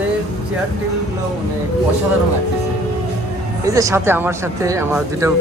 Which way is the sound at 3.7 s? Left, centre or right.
Centre.